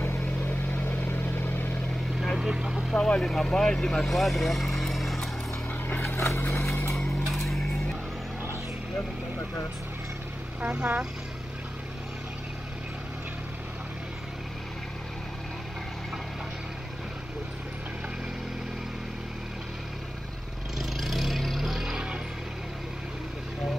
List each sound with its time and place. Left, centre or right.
0.2 s vehicle: left
2.3 s speech: centre
2.9 s speech: centre
4.2 s vehicle: centre
6.0 s vehicle: left
7.2 s mechanisms: centre
10.6 s speech: centre
20.7 s vehicle: centre